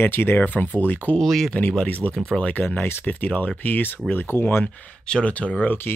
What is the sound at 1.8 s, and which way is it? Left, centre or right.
Speech, left.